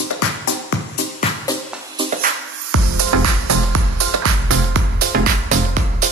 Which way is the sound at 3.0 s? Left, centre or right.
Right.